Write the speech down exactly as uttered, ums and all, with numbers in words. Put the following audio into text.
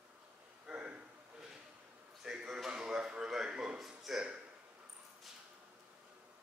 Good. Good. Say good when the left rear leg moves. Sit.